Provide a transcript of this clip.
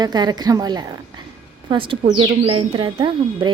కార్యక్రమాల ఫస్ట్ పూజ రూమ్లో అయిన తర్వాత.